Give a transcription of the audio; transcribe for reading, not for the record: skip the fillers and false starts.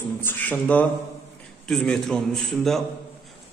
Çıxışında, düz metronun üstündə.